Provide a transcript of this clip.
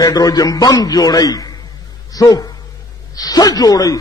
هایدروجن بم جوړي، څوک څه جوړي.